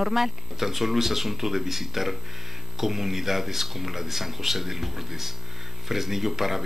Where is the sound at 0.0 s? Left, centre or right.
Centre.